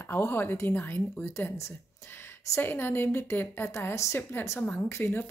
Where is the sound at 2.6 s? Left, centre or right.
Left.